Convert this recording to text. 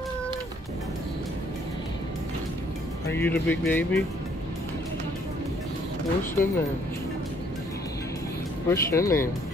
Are you the big baby? What's your name? What's your name?